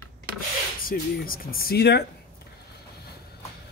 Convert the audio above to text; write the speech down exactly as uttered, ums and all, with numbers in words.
See if you guys can see that.